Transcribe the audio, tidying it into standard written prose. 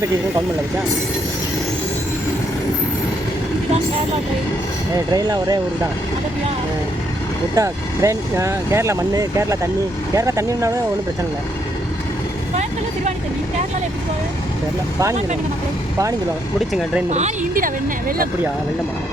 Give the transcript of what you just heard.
பெட்டி இருக்கும் கவுண்ட் பண்ணல பத்தியா? இதுதான் கேரளா ட்ரெயின். ஏ, ட்ரெயின்லாம் ஒரே ஊர் தான். அதப்பியா? விட்டா ட்ரெயின் கேரளா மண், கேரளா தண்ணி. கேரளா தண்ணினாவே ஒன்றும் பிரச்சனை இல்லை. கோயம்புத்தூர்ல சிறுவாணி தண்ணி, கேரளால எப்படி போகுது? கேரளா பானி சொல்லுவாங்க. பண்ணுங்க மக்களே. பானி சொல்லுவாங்க. முடிச்சுங்க ட்ரெயின் முடிச்சு. பானி ஹிந்திடா, வெண்ண வெள்ளம். அப்படியா? வெள்ளமா?